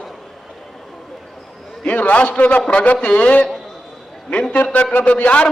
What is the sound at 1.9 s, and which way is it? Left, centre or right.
A man's voice, left.